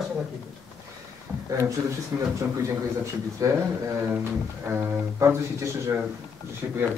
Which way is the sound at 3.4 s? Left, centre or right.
Right.